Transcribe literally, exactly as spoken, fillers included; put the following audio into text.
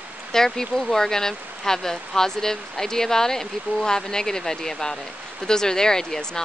There are people who are gonna have a positive idea about it and people who have a negative idea about it. But those are their ideas, not